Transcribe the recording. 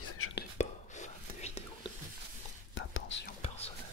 Je ne suis pas fan des vidéos d'attention personnelle.